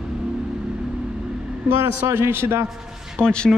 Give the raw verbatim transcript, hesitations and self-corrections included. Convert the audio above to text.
Agora é só a gente dar continuidade.